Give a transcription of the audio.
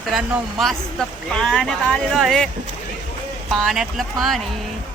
मित्रांनो, मस्त पाण्यात आलेलो आहे, पाण्यातलं पाणी.